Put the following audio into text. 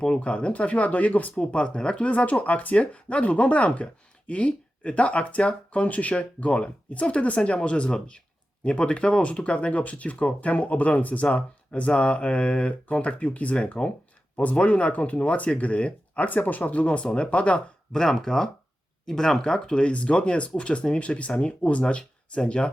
polu karnym trafiła do jego współpartnera, który zaczął akcję na drugą bramkę. I ta akcja kończy się golem. I co wtedy sędzia może zrobić? Nie podyktował rzutu karnego przeciwko temu obrońcy za kontakt piłki z ręką. Pozwolił na kontynuację gry. Akcja poszła w drugą stronę. Pada bramka i bramka, której zgodnie z ówczesnymi przepisami uznać sędzia